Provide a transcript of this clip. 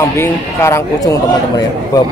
Kambing Karangpucung teman-teman ya.